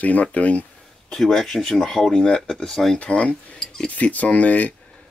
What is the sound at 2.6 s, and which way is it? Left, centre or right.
Speech, centre.